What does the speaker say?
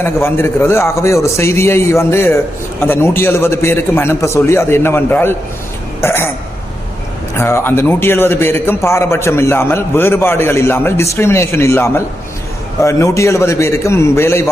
எனக்கு வந்திருக்கிறது. ஆகவே ஒரு செய்தியை வந்து அந்த 170 பேருக்கும் அனுப்ப சொல்லி, அது என்னவென்றால் அந்த 170 பேருக்கும் பாரபட்சம் இல்லாமல், வேறுபாடுகள் இல்லாமல், டிஸ்கிரிமினேஷன் இல்லாமல் 170 பேருக்கும் வேலை.